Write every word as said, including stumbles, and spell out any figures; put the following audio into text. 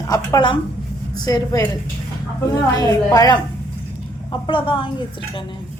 அப்பளம், சிறுபயிறு, பழம். அப்பளம் தான் வாங்கி வச்சுருக்கேனே.